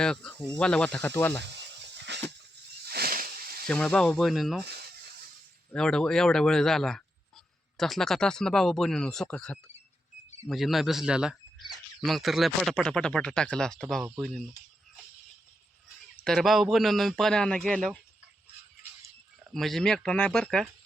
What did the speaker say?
वाला वाता खात वाला. त्यामुळे भाऊ बहिणींनो, एवढा एवढा वेळ झाला. तसला का तसला भाऊ बहिणीनो सुका खात म्हणजे न भिजल्याला मग तर लय पटापटा पटापटा टाकलं असतं भाऊ बहिणीनो. तर भाऊ बहिणींनो, मी पाणी आणा गेलो, म्हणजे मी एकटा नाही बरं का.